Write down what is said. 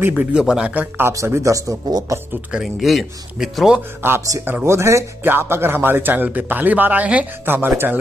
भी वीडियो बनाकर आप सभी दर्शकों को प्रस्तुत करेंगे। मित्रों, आपसे अनुरोध है कि आप अगर हमारे चैनल पे पहली बार आए हैं तो हमारे चैनल।